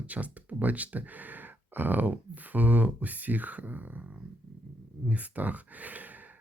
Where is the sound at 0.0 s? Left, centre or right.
Right.